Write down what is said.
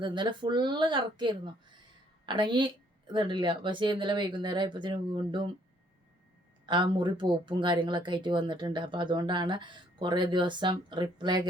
ഇന്നലെ ഫുള്ള് കറക്കായിരുന്നു, അടങ്ങി ഇതുണ്ടില്ല. പക്ഷേ ഇന്നലെ വൈകുന്നേരം ആയപ്പോഴത്തേനും വീണ്ടും ആ മുറി പോപ്പും കാര്യങ്ങളൊക്കെ ആയിട്ട് വന്നിട്ടുണ്ട്. അപ്പോൾ അതുകൊണ്ടാണ് കുറേ ദിവസം റിപ്ലൈ.